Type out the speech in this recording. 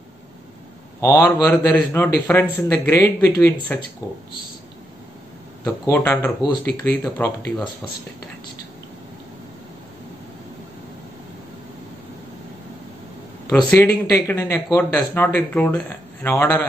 or where there is no difference in the grade between such courts, the court under whose decree the property was first attached. Proceeding taken in a court does not include an order.